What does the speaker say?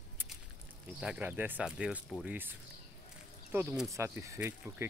A gente agradece a Deus por isso. Todo mundo satisfeito porque